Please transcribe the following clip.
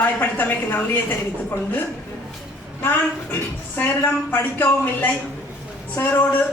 வாய்ப்பளித்தமைக்கு நன்றியை தெரிவித்துக் கொண்டு, நான் சேரிடம் படிக்கவும் இல்லை, சேரோடு.